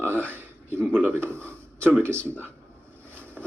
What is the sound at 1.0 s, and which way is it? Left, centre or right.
Speech, right.